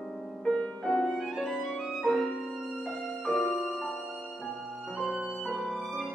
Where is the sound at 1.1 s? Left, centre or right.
Centre.